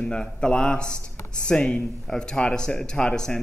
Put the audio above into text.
In the last scene of Titus.